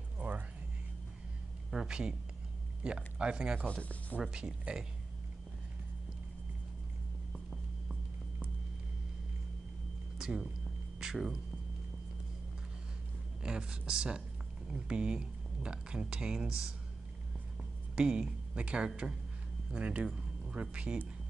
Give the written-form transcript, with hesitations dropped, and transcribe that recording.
Or repeat, yeah, I think I called it repeat A to true. If set B dot contains B, the character, I'm going to do repeat.